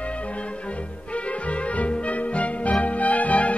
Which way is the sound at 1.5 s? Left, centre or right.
Left.